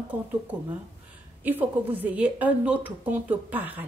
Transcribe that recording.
Compte commun, il faut que vous ayez un autre compte parallèle.